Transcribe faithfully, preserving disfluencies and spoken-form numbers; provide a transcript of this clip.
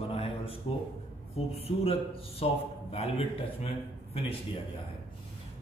बना है और इसको खूबसूरत soft velvet touch में फिनिश दिया गया है।